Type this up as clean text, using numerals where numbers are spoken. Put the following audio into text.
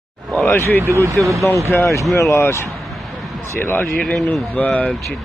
Voilà, je suis de retour, donc je me lâche. C'est l'Algérie nouvelle.